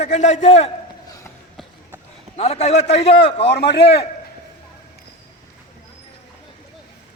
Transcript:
Second ಐತೆ. 4:55 cover ಮಾಡ್ರಿ.